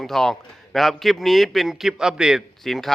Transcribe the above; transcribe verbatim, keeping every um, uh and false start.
ทองนะครับ คลิปนี้เป็นคลิปอัปเดตสินค้า